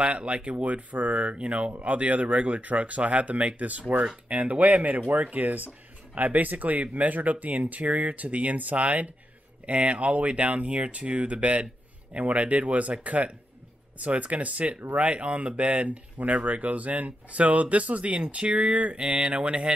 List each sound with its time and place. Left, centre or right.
0.0 s speech: right